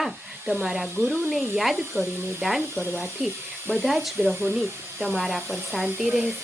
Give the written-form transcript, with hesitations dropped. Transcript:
તમારા ગુરુને યાદ કરીને દાન કરવાથી બધા જ ગ્રહોની તમારા પર શાંતિ રહેશે.